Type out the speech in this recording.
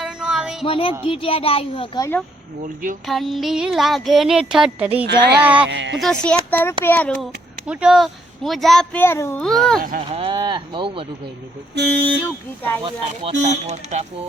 મને એક ગીત યાદ આવ્યું હે, કલો. બોલજો. ઠંડી લાગે ને ઠઠરી જવાય, હું તો શેતર પહેરું, હું તો મોજા પહેરું. હા, બહુ બધું કહી લીધું. કેવું ગીત આવ્યું યાર? તાપો તાપો તાપો.